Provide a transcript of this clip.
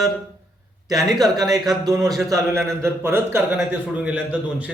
त्यांनी कारखाना एखाद 2 वर्ष चालवल्यानंतर परत कारखाना ते सोडून गेल्यानंतर 200.